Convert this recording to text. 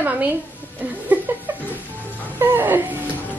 Mommy.